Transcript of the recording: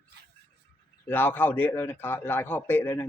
ลาวเข้าเดะแล้วนะลายเข้าเป๊ะแล้วนะ